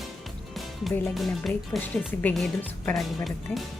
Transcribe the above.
ಬೆಳಗಿನ ಬ್ರೇಕ್ಫಾಸ್ಟ್ ರೆಸಿಪಿಗೆ ಇದು ಸೂಪರಾಗಿ ಬರುತ್ತೆ.